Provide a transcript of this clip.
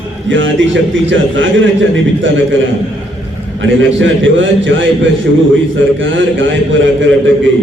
या आदिशक्तीच्या जागराच्या निमित्तानं करा. आणि लक्षात ठेवा, चाय पर शुरू हुई सरकार, गाय पर आकर अटक गई.